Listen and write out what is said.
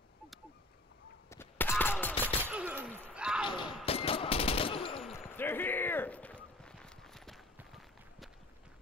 They're here!